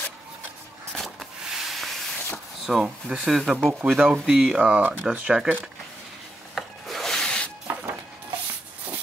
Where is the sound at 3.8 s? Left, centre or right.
Right.